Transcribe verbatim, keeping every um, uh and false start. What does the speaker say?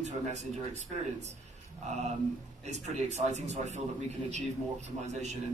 Into a messenger experience um, is pretty exciting. So I feel that we can achieve more optimization in.